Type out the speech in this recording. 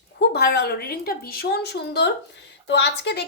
খুব ভালো লাগলো রিডিংটা, ভীষণ সুন্দর। তো আজকে।